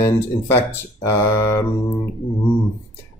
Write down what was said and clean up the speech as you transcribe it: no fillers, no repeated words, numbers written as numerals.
In fact,